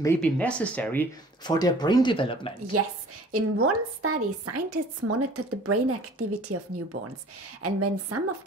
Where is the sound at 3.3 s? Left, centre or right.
Right.